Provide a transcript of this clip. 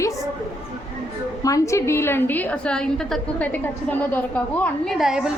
మంచి డీల్ అండి. అసలు ఇంత తక్కువకైతే ఖచ్చితంగా దొరకవు. అన్ని డయబుల్.